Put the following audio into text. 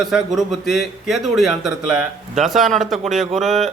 குரு புத்தி கேதுவுடைய அந்தரத்தில். தசா நடத்தக்கூடிய குரு.